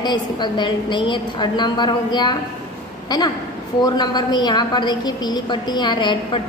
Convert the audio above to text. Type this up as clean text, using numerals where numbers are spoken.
है, इसके पास बेल्ट नहीं है, थर्ड नंबर हो गया, है ना। फोर नंबर में यहाँ पर देखिए पीली पट्टी, यहाँ रेड पट्टी।